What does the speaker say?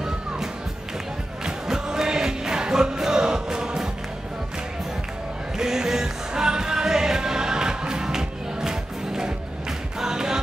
No veía color en esta marea. Había.